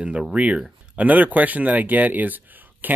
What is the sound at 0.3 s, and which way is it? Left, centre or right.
Speech, right.